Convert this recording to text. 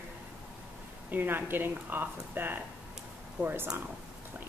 And you're not getting off of that horizontal plane.